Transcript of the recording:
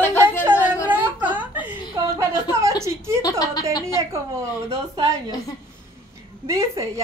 Un gancho de ropa, como cuando estaba chiquito, tenía como 2 años. Dice, y